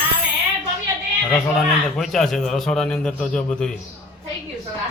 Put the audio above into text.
રસોડાની અંદર પહોંચ્યા છે, તો રસોડાની અંદર તો જો બધું થઈ ગયું.